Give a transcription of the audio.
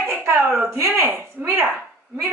Qué escalado lo tienes. Mira, mira.